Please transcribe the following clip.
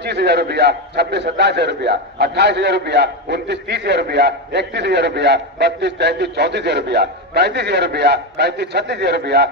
25,000 रुपया, 26 27,000 रुपया, 28,000 रुपया, 29 30,000 रुपया, 31,000 रुपया, 32 33 34,000 रुपया, 35,000 रुपया, 35 36,000 रुपया।